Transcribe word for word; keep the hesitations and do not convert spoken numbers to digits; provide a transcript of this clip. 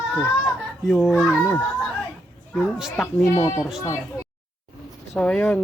Ko yung ano, yung stock ni Motorstar. So ayun.